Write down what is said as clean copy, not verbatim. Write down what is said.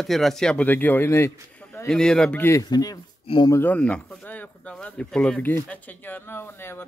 راسیا بودگی ها. اینه را بگی ماما جان، نه. این پولا بگی. بچه جانا و.